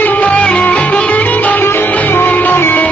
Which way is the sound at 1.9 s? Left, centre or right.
Left.